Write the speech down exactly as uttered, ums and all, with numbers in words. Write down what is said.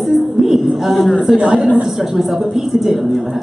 This is me. Um, so yeah, I didn't have to stretch myself, but Peter did, on the other hand.